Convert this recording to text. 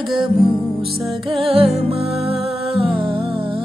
సగము సగమా.